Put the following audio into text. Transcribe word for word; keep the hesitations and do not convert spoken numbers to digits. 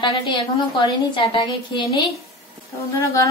কাটাকাটি এখনো করিনি, চাটাকে খেয়ে নেই। তো বন্ধুরা, গরম।